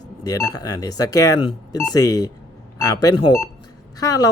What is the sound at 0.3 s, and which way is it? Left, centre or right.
Speech, centre.